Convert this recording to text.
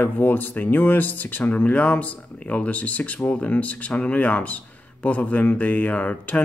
Volts, the newest, 600 milliamps. The oldest is 6 volt and 600 milliamps. Both of them, they are 10.